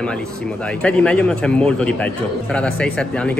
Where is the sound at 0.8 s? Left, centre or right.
Centre.